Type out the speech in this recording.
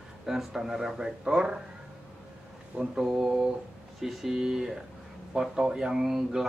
Dengan standar reflektor untuk sisi foto yang gelap.